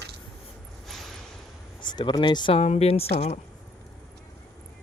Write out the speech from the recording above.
സത്യം പറഞ്ഞാൽ nice ambience ആണ്.